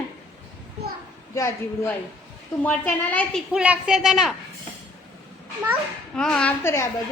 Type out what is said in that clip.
જો આ જીવડું આવ્યું. તું મરચાં ના લાય, તીખું લાગશે તને. હા, આવતો રે આ બાજુ.